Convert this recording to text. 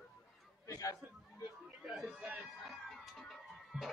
Okay, guys.